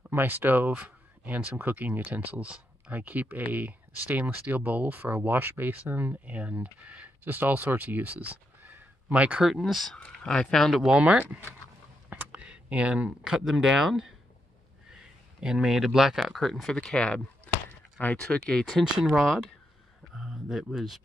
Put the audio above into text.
My stove and some cooking utensils. I keep a stainless steel bowl for a wash basin and just all sorts of uses. My curtains I found at Walmart and cut them down and made a blackout curtain for the cab. I took a tension rod that was